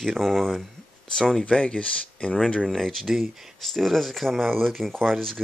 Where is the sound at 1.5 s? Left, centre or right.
Left.